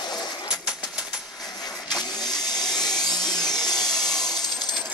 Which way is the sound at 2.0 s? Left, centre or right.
Left.